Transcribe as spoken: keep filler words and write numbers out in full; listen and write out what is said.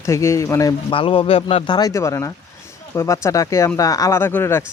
থেকেই মানে ভালোভাবে আপনার দাঁড়াইতে পারে না। ওই বাচ্চাটাকে আমরা আলাদা করে রাখছি।